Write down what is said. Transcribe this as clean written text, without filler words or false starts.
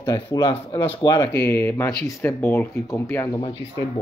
E fu la squadra che Maciste Bolchi, il compianto Maciste